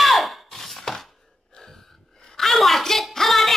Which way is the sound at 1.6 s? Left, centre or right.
Centre.